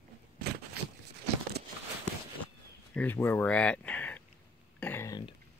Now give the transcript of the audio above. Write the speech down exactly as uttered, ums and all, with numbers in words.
Here's where we're at, and